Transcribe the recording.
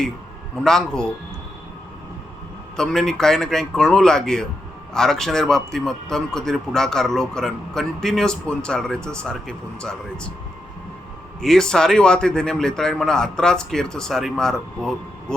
मुंडांग हो, तमने नी काई न काई करणू लागे आरक्षणेर बाबतीमा, तम कतरी पुढाकार लो करन कंटिन्युअस फोन चाल रे छ, सारखे फोन चाल रे छ। ये सारी वाते ध्यानेम लेताणी मन अतराच केर छ सारी मार।